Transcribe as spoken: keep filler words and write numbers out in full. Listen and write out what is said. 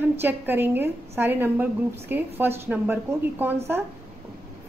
हम चेक करेंगे सारे नंबर ग्रुप्स के फर्स्ट नंबर को कि कौन सा।